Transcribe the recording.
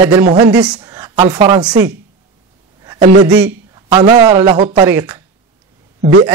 هذا المهندس الفرنسي الذي أنار له الطريق.